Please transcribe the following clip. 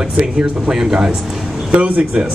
Like saying, here's the plan, guys. Those exist.